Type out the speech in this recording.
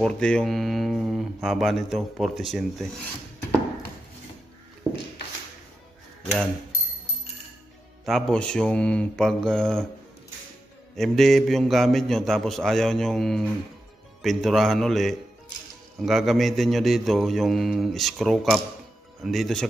40 yung haba nito, 40 cm. Yan. Tapos yung pag MDF yung gamit nyo, tapos ayaw nyong pinturahan uli, ang gagamitin nyo dito yung screw cap. Andito sa